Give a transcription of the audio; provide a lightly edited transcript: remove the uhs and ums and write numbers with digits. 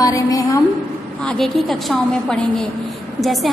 बारे में हम आगे की कक्षाओं में पढ़ेंगे। जैसे।